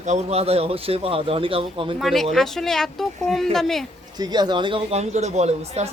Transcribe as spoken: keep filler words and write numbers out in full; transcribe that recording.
কাপড় পাওয়া যায়? অবশ্যই পাওয়া যায়। অনেক আপু কমেন্ট করে বলে। মানে আসলে এত কম দামে। ঠিকই আছে, অনেক আপু কমেন্ট করে বলে, বুঝতে পারছেন?